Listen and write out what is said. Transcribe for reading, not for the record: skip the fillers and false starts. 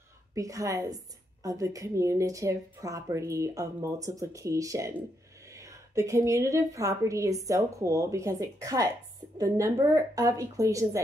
Because of the commutative property of multiplication. The commutative property is so cool because it cuts the number of equations that